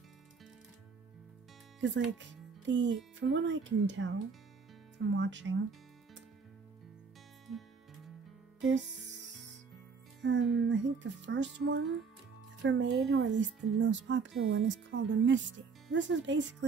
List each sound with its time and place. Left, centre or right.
1.8 s speech: right
5.1 s speech: right
8.5 s music: right
10.2 s speech: right